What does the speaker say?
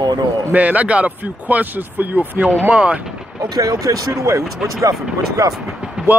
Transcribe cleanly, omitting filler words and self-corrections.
On? Man, I got a few questions for you if you don't mind. Okay, shoot away. What you got for me? What you got for me?